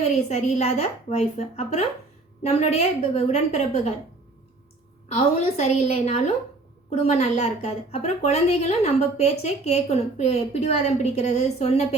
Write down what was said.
சரியில்லாத ஒய்ஃபு. அப்புறம் நம்மளுடைய உடன்பிறப்புகள் அவங்களும் சரியில்லைனாலும் குடும்பம் நல்லா இருக்காது. அப்புறம் குழந்தைகளும் நம்ம பேச்சை கேட்கணும். பிடிவாதம் பிடிக்கிறது, சொன்ன.